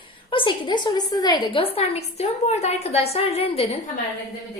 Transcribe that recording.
O şekilde şöyle sizlere de göstermek istiyorum. Bu arada arkadaşlar rendenin, hemen rendemi de